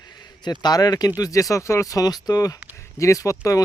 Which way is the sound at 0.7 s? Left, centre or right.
Left.